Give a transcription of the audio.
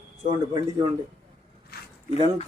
చూడండి బండి చూడండి, ఇదంతా.